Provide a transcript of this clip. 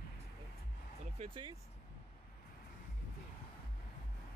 On the 15th?